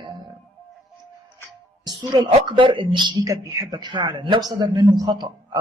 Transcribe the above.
الصورة الأكبر إن شريكك بيحبك فعلا، لو صدر منه خطأ.